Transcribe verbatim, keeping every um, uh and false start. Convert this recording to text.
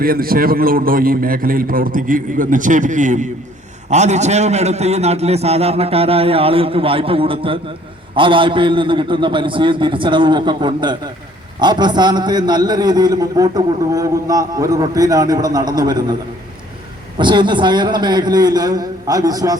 നിക്ഷേപങ്ങൾ കൊണ്ടോ ഈ മേഖലയിൽ പ്രവർത്തിക്കുക, നിക്ഷേപിക്കുകയും ആ നിക്ഷേപം എടുത്ത് ഈ നാട്ടിലെ സാധാരണക്കാരായ ആളുകൾക്ക് വായ്പ കൊടുത്ത് ആ വായ്പയിൽ നിന്ന് കിട്ടുന്ന പലിശയും തിരിച്ചടവും ഒക്കെ കൊണ്ട് ആ പ്രസ്ഥാനത്തെ നല്ല രീതിയിൽ മുമ്പോട്ട് കൊണ്ടുപോകുന്ന ഒരു റൊട്ടീനാണ് ഇവിടെ നടന്നു വരുന്നത്. പക്ഷെ ഇന്ന് സഹകരണ മേഖലയിൽ ആ വിശ്വാസം.